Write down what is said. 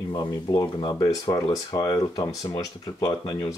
Imam i blog na BS Wireless HR-u, tamo se možete pretplatiti na.